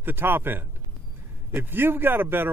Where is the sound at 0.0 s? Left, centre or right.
Right.